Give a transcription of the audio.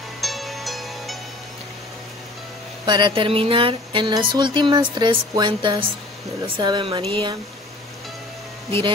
Para terminar, en las últimas tres cuentas de los Ave María, diremos.